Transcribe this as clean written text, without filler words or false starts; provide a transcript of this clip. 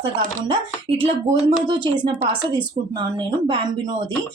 కాకుండా ఇట్లా గోధుమలతో చేసిన పాస్తా తీసుకుంటున్నాను నేను, బాంబినోది.